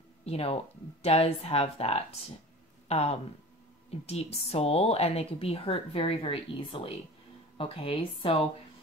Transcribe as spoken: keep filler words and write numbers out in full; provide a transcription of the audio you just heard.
you know, does have that, um, deep soul, and they could be hurt very, very easily. Okay, so